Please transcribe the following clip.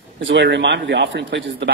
As a way of reminder, the offering plate is at the back.